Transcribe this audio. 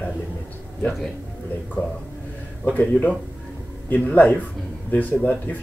A limit. Yeah. Okay. Like, okay, you know, in life, they say that if